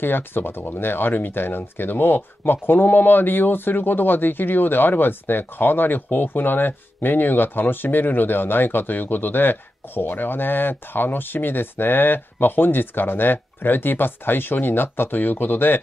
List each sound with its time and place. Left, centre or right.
0.0 s speech: left